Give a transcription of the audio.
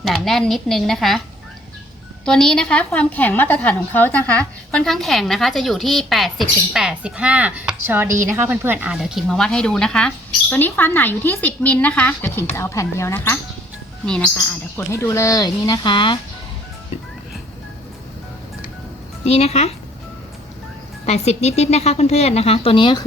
หนาแน่นนิดนึงนะคะ ตัวนี้นะคะความแข็งมาตรฐานของเขานะคะ ค่อนข้างแข็งนะคะ จะอยู่ที่ 80-85 ชอดีนะคะเพื่อนๆเดี๋ยวขิงมาวัดให้ดูนะคะ ตัวนี้ความหนาอยู่ที่ 10 มิลนะคะ เดี๋ยวขิงจะเอาแผ่นเดียวนะคะ นี่นะคะเดี๋ยวกดให้ดูเลยนี่นะคะ นี่นะคะ 80 นิดๆนะคะเพื่อนๆนะคะ ตัวนี้ก็